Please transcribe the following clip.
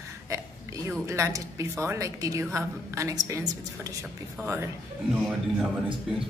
You learned it before? Like, did you have an experience with Photoshop before? No, I didn't have an experience.